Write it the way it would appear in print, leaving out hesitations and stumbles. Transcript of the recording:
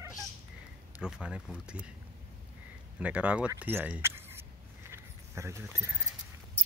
Rupane putih. Nek karo aku wedi ae. Karo iki wedi.